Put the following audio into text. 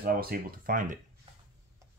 I was able to find it.